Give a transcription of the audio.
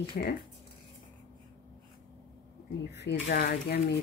है। ये फिर आ गया मेरा।